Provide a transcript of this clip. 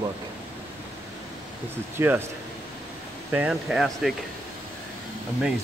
Look, this is just fantastic, amazing.